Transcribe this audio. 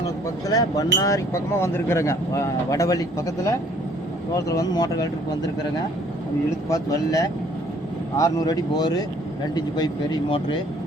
பக்கத்தில் பண்ணாரி பக்கமாக வந்திருக்கிறேங்க. வடவள்ளி பக்கத்தில் தோட்டத்தில் வந்து மோட்டர் கழட்டுக்கு வந்திருக்கிறேங்க. அது இழுத்து பார்த்து வரல. 600 அடி bore, 2 inch pipe பெரிய மோட்ரு.